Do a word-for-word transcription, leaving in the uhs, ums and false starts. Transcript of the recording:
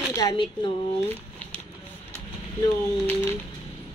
Yung gamit nung nung.